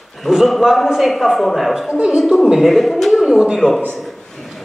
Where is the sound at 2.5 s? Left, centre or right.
Centre.